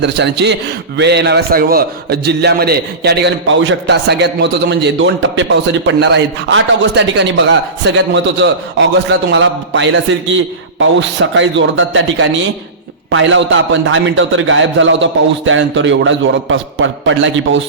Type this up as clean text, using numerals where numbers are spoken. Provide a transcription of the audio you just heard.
दर्शनाची वेळ येणार आहे सर्व जिल्ह्यामध्ये. या ठिकाणी पाहू शकता, सगळ्यात महत्त्वाचं म्हणजे दोन टप्पे पावसाचे पडणार आहेत. 8 ऑगस्ट त्या ठिकाणी बघा, सगळ्यात महत्त्वाचं ऑगस्टला तुम्हाला पाहिलं असेल की पाऊस सकाळी जोरदार त्या ठिकाणी पाहिला होता आपण. 10 मिनिटं तर गायब झाला होता पाऊस. त्यानंतर एवढा जोरात पडला की पाऊस.